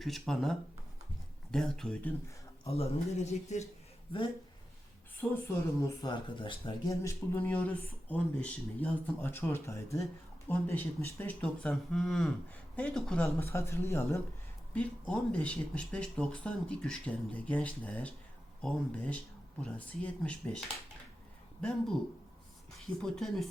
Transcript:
3 bana deltoidin alanını verecektir. Ve son sorumuz arkadaşlar gelmiş bulunuyoruz. 15'imi yazdım, açıortaydı. 15, 75, 90. Neydi kuralımız, hatırlayalım. Bir 15, 75, 90 dik üçgeninde gençler 15, burası 75. Ben bu hipotenüs.